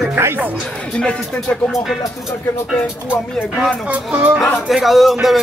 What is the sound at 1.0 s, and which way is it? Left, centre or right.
Music, centre.